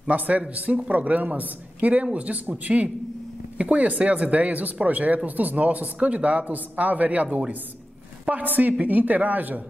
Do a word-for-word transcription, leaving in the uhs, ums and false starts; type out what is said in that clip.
Na série de cinco programas, iremos discutir e conhecer as ideias e os projetos dos nossos candidatos a vereadores. Participe e interaja.